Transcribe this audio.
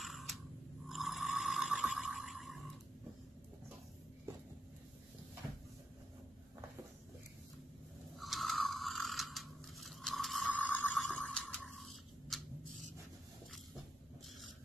(no speech)